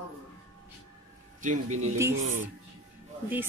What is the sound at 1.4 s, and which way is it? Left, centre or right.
Speech, right.